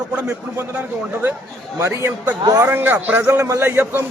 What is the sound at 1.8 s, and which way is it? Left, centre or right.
Speech, right.